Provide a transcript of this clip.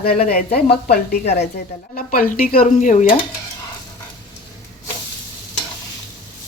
भाजायला द्यायचं आहे, मग पलटी करायचं आहे त्याला. पलटी करून घेऊया.